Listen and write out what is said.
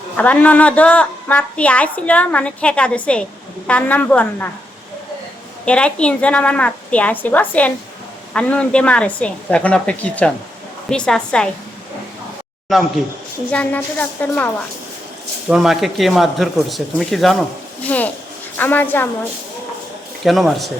আবার ননদও মাতৃ আইছিল, মানে ঠেকা দিছে, তার নাম বন্যা। এরাই তিনজন আমার মাতৃ আইসে বসেন আর নুন দিয়ে মারেছে। এখন আপনি কি চান? বিচার চাই। নাম কি? জান্নাতুল আক্তার মাওয়া। তোমার মাকে কে মারধর করছে তুমি কি জানো? হ্যাঁ, আমার জামাই। কেন মারছে?